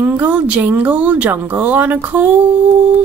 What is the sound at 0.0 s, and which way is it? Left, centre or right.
A woman's voice, right.